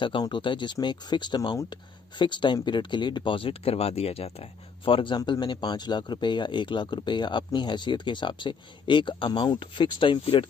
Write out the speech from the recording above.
Account होता है जिसमें एक fixed amount fixed time period के लिए डिपॉजिट करवा दिया जाता है। फॉर एग्जांपल, मैंने 5 लाख रुपए या 1 लाख रुपए या अपनी हैसियत के हिसाब से एक amount fix time period.